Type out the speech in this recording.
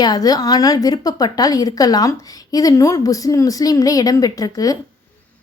ஆனால் விருப்பப்பட்டால் இருக்கலாம். இது நூல் முஸ்லீமில் இடம்பெற்றிருக்கு.